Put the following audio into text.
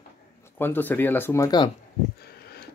¿Cuánto sería la suma acá?